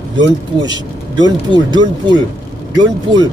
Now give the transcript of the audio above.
Don't push, don't pull, don't pull, don't pull.